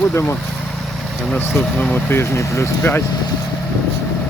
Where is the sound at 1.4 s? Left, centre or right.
Left.